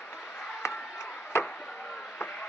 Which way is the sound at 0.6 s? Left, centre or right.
Left.